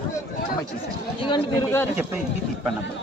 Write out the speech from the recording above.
అమ్మాయి తీసేయండి. ఇదిగోండి గురుగారు. చెప్పే ఇది తిప్పండి అమ్మ.